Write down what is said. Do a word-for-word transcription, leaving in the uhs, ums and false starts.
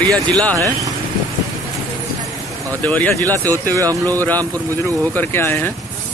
देवरिया जिला है और देवरिया जिला से होते हुए हम लोग रामपुर बुजुर्ग होकर के आए हैं।